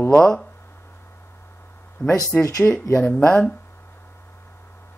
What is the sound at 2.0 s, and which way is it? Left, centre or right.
Speech, left.